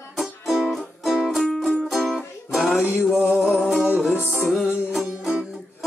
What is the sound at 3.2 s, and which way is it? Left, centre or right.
Music, left.